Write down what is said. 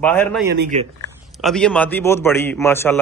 बाहर ना, यानी कि अब ये मादी बहुत बड़ी माशाल्लाह।